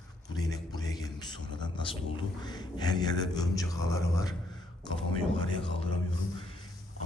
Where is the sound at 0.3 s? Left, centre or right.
Centre.